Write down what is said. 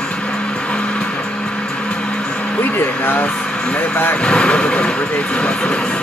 We did it, guys. We made it back. We delivered the Rick 18 buses.